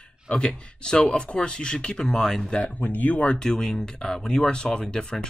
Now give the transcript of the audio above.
Okay, so of course you should keep in mind that when you are solving differential